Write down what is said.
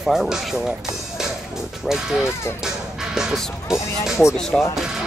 Fireworks show afterwards, right there at the Port of Stockton.